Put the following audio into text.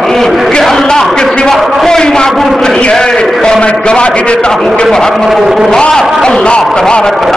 हूँ कि अल्लाह के सिवा कोई माबूद नहीं है और मैं गवाही देता हूँ कि मोहम्मद रसूलुल्लाह अल्लाह तबारक।